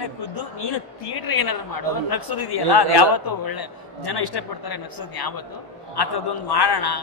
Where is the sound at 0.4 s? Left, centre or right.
Left.